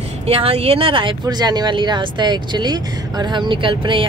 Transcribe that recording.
यहाँ ये ना रायपुर जाने वाली रास्ता है एक्चुअली, और हम निकल पड़े।